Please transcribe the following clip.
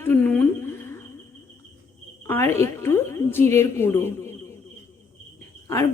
একটু নুন আর একটু জিরের গুঁড়ো আর।